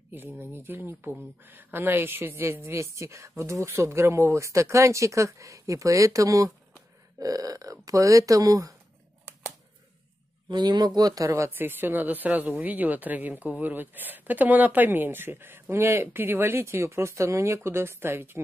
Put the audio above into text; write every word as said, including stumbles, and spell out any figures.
Или на неделю, не помню. Она еще здесь двести, в двухсотграммовых стаканчиках, и поэтому, э, поэтому, ну, не могу оторваться, и все надо сразу, увидела травинку, вырвать. Поэтому она поменьше. У меня перевалить ее просто, ну, некуда ставить.